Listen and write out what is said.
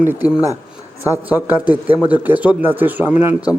ટીમના સાથ સહકારથી તેમજ કેશોદના શ્રી સ્વામિનારાયણ.